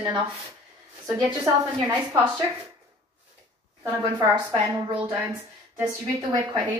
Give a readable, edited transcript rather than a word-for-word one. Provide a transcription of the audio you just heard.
Enough. So get yourself in your nice posture. Gonna go in for our spinal roll downs. Distribute the weight quite